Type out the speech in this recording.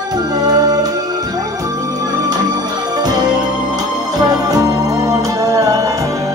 你。